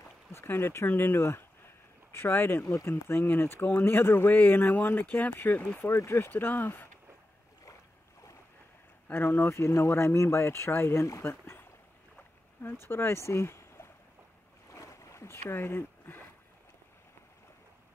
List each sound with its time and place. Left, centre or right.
0.3 s speech: left
5.8 s speech: left
9.1 s speech: left
12.8 s speech: left
14.7 s boat: left
15.5 s speech: left